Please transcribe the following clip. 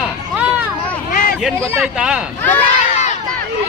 ಏನ್ ಗೊತ್ತಾಯ್ತಾ?